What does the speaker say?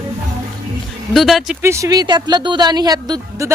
दुधाची पिशवी, त्यातलं दूध आणि ह्यात दूध.